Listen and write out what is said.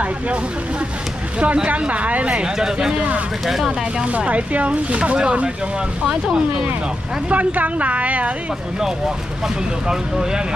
台中，专工来的呢。真的啊，到台中来。台中。市区哦，哦，创的。专工来啊！你。八吨咯，八吨就到遐。